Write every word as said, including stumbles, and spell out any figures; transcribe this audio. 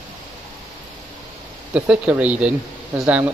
The thicker reading is down at